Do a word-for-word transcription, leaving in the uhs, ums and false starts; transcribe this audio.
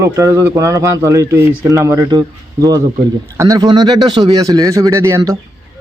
লোকটারে যদি কোনো পান তাহলে একটু এই স্ক্রিন নাম্বারে একটু যোগাযোগ করবে। আপনার ফোনের একটা ছবি আছিল, এই ছবিটা দিয়েন তো।